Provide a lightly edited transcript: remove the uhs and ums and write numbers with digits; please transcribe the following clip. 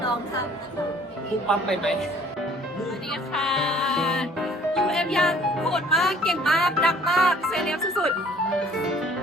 ลองทำนะคะ ปุ๊บปั๊บไปไหม สวัสดีค่ะ UF ยังโหดมาก เก่งมาก ดังมาก เซเลบสุดๆ